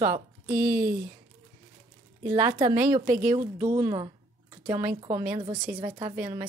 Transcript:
Pessoal, e lá também eu peguei o Duna, que eu tenho uma encomenda, vocês vão estar vendo mais.